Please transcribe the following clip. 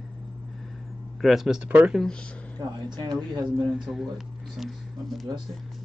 Congrats, Mr. Perkins. God, and Tanner Lee hasn't been until what? Since Majestic?